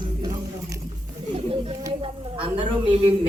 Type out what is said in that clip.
అందరూ మీ మీ.